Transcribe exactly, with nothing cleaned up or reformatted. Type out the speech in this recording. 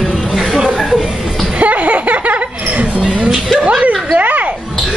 What is that?